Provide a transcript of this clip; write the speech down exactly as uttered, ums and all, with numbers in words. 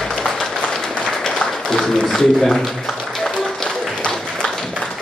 Köszönöm szépen!